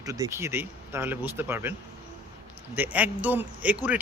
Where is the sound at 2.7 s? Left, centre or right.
Centre.